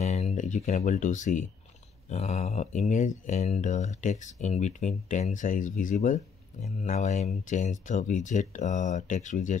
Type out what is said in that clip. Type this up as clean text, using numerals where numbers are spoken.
And you can able to see image and text in between 10 size visible. And now I am change the widget, text widget.